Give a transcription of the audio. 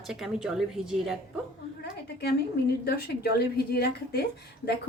আমি জলে ভিজিয়ে রাখবো। বন্ধুরা, এটাকে আমি মিনিট 10 জলে ভিজিয়ে রাখাতে দেখো।